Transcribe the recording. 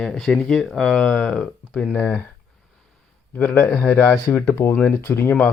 ശനിക്ക് പിന്നെ ഇവരുടെ രാശി വിട്ട് പോകുന്നതിന് ചുരുങ്ങിയ.